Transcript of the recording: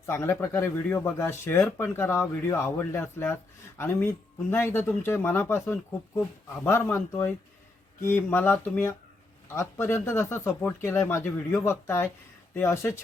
चांगल्या प्रकारे व्हिडिओ बघा, शेअर पण करा व्हिडिओ आवडले असल्यास. आणि मी पुन्हा एकदा तुमचे मनापासून खूप खूप आभार मानतो आहे की मला तुम्ही आजपर्यंत जसं सपोर्ट केला आहे, माझे व्हिडिओ बघताय, ते असेच.